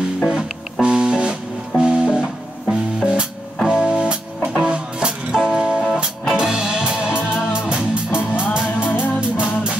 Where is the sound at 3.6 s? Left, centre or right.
Centre.